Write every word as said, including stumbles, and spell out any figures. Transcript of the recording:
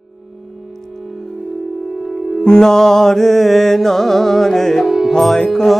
নারে নারে ভয়।